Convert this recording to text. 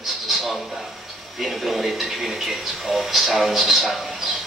This is a song about the inability to communicate. It's called The Sounds of Silence.